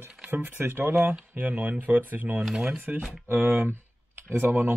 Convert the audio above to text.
50 Dollar, hier 49,99. Ist aber noch.